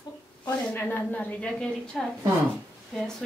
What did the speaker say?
Ore ena natejo ake Richard, peesuj.